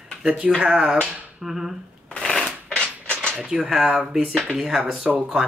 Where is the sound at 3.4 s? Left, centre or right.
Centre.